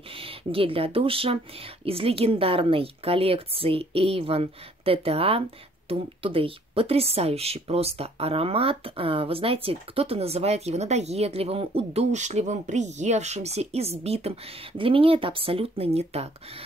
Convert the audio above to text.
Гель для душа из легендарной коллекции Avon TTA Today. Потрясающий просто аромат. Вы знаете, кто-то называет его надоедливым, удушливым, приевшимся, избитым. Для меня это абсолютно не так.